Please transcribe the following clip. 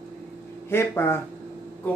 HEPA.